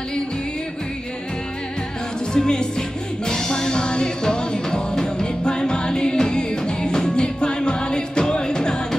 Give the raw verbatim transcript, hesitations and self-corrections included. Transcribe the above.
Ленивые. Давайте все вместе. Не поймали, кто не понял, не поймали ливни, не поймали, кто их нанял.